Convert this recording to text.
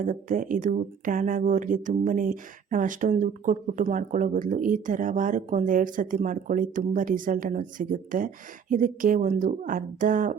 ಆಗುತ್ತೆ. ಇದು ಟ್ಯಾನ್ ಆಗೋರಿಗೆ ತುಂಬಾ, ನಾವು ಅಷ್ಟೊಂದು ದುಡ್ಡು ಕೊಟ್ಬಿಟ್ಟು ಮಾಡ್ಕೊಳ್ಳೋ ಬದಲು ಈ ಥರ ವಾರಕ್ಕೊಂದು 2 ಸತಿ ಮಾಡ್ಕೊಳ್ಳಿ, ತುಂಬ ರಿಸಲ್ಟ್ ಅನ್ನೋದು ಸಿಗುತ್ತೆ. ಇದಕ್ಕೆ ಒಂದು ಅರ್ಧ.